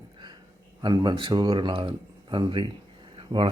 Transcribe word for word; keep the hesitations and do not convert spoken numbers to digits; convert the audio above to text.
அன்பன் சிவகுருநாதன். நன்றி, வணக்கம்.